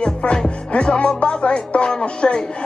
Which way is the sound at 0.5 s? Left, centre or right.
Left.